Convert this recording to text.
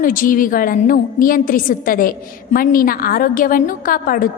ಜೀವಿಗಳನ್ನು ನಿಯಂತ್ರಿಸುತ್ತದೆ, ಮಣ್ಣಿನ ಆರೋಗ್ಯವನ್ನು ಕಾಪಾಡುತ್ತದೆ.